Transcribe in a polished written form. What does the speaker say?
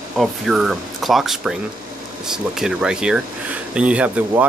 of your clock spring. It's located right here, and you have the Y.